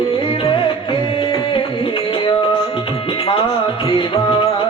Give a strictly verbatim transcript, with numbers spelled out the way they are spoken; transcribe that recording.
रे माझी.